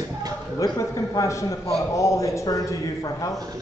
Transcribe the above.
Look with compassion upon all who turn to you for help.